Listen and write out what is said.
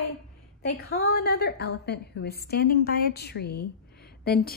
They call another elephant who is standing by a tree. Then